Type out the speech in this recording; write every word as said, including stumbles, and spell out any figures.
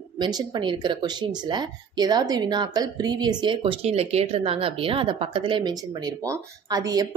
Mention பண்ணியிருக்கிற கொஷின்ஸில் ஏதாவது வினாக்கள் ப்ரீவியஸ் இயர் கொஸ்டினில் கேட்டிருந்தாங்க அப்படின்னா அதை பக்கத்துலேயே மென்ஷன் பண்ணியிருப்போம். அது எப்படி.